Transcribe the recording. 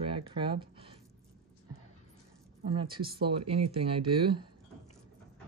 Rad crab. I'm not too slow at anything I do.